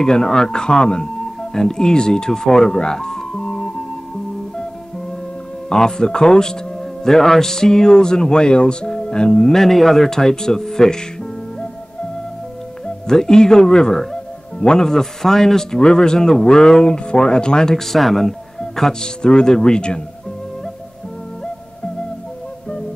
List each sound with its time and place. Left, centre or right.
0.0 s speech: centre
5.7 s speech: centre
6.8 s speech: centre
12.8 s speech: centre